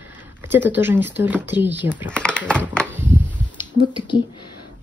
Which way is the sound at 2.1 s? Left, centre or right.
Centre.